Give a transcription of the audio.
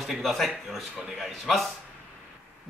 してください。よろしくお願いします。